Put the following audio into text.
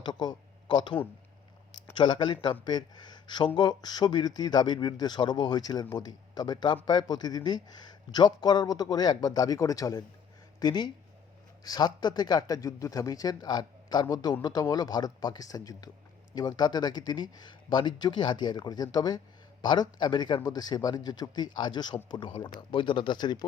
কথোপকথন চলাকালীন ট্রাম্পের সংঘর্ষ বিরতি দাবির বিরুদ্ধে সরব হয়েছিলেন মোদী। তবে ট্রাম্প প্রায় প্রতিদিনই জব করার মতো করে একবার দাবি করে চলেন তিনি 7টা থেকে 8টা যুদ্ধ থামিয়েছেন, আর তার মধ্যে অন্যতম হলো ভারত পাকিস্তান যুদ্ধ, এবং তাতে নাকি তিনি বাণিজ্যকে হাতিয়ার করেছেন। তবে ভারত আমেরিকার মধ্যে সেই বাণিজ্য চুক্তি আজও সম্পূর্ণ হলো না। বৈদ্যনাথ দাসের রিপোর্ট।